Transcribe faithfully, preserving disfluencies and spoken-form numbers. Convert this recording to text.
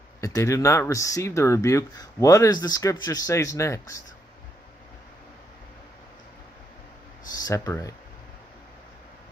If they do not receive the rebuke, what does the scripture says next? Separate.